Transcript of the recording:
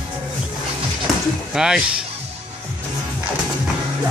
Nice.